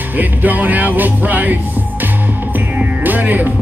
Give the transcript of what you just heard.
It don't have a price. Ready?